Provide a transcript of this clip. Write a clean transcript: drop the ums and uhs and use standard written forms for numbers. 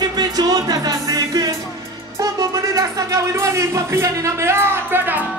Keep it truth as a secret. Boom, boom, me did that song with one heap of pain in my heart, brother.